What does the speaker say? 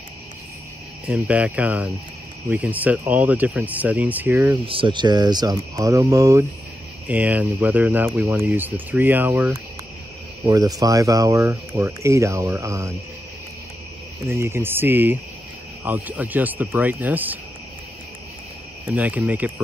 And back on. We can set all the different settings here, such as auto mode and whether or not we want to use the 3-hour or the 5-hour or 8-hour on. And then you can see I'll adjust the brightness and then I can make it